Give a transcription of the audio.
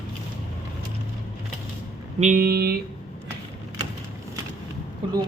มี คุณลุง